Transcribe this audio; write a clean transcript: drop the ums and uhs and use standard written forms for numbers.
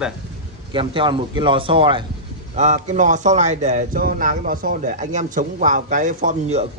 Này, kèm theo là một cái lò xo này. Cái lò xo này để cho là cái lò xo để anh em chống vào cái form nhựa.